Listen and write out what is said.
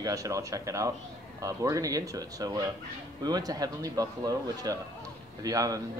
You guys should all check it out. But we're going to get into it. So we went to Heavenly Buffalo, which if you haven't